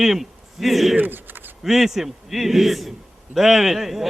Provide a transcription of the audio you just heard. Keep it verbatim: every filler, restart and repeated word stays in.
Сім. Сім. Вісім. Вісім. Дев'ять.